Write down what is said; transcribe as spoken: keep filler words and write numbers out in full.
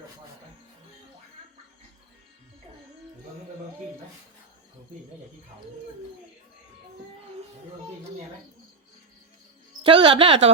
ไปเบิ่งไปเบิ่งปิ้งไหม เบิ่งปิ้งไหมอยากกินเขา ไปเบิ่งปิ้งน้ำแม่ไหม จะเอือบแล้วแต่